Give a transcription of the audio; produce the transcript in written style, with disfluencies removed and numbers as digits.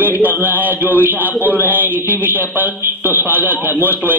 करना है, जो विषय आप बोल रहे हैं इसी विषय पर, तो स्वागत है, मोस्ट।